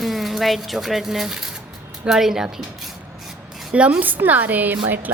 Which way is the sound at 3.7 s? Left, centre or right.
Centre.